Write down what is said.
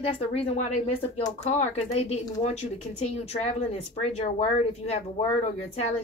That's the reason why they messed up your car, because they didn't want you to continue traveling and spread your word if you have a word or your talent.